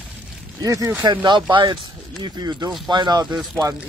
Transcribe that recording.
If you cannot buy it, if you don't find out this one.